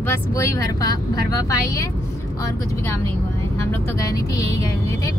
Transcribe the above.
बस वही भरवा पाई है और कुछ भी काम नहीं हुआ है। हम लोग तो गए नहीं थे, यही गए हुए थे।